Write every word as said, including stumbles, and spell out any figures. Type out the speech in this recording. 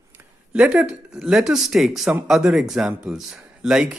Let it, let us take some other examples, like